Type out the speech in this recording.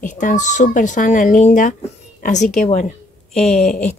Están súper sanas, lindas. Así que bueno,